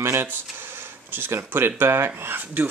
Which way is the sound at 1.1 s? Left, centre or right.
Right.